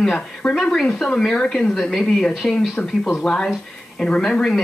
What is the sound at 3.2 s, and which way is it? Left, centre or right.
Speech, centre.